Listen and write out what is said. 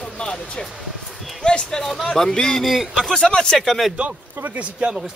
Male, cioè, questa è la macchina. Bambini. A cosa mazzecca Meddo? Come che si chiama questa?